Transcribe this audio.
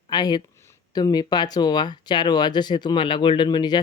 आहेत. तुम्ही 5 ओवा, 4 ओवा, जसे तुम्हाला गोल्डन मनी जास्त.